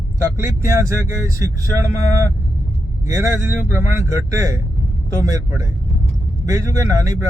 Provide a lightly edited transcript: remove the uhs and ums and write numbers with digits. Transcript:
તકલીફ ત્યાં છે કે શિક્ષણમાં ગેરહાજરીનું પ્રમાણ ઘટે તો મેળ પડે. બીજું કે નાની.